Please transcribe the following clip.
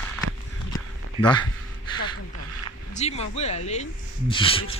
Да? Как он там? Дима, вы олень.